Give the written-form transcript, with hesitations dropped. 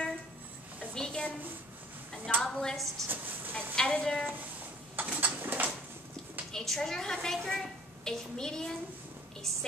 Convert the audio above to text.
A vegan, a novelist, an editor, a treasure hunt maker, a comedian, a